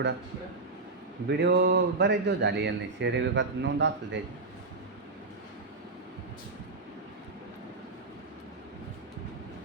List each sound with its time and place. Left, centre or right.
1.3 s speech: right